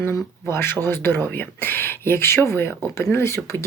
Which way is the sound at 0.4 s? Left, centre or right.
Left.